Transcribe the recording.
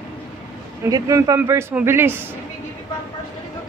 Get mo yung pampers mo, bilis. Give me pampers. Dali.